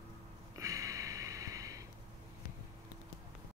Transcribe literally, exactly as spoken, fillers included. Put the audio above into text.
(no speech)